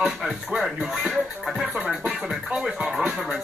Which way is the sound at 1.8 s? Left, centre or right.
Right.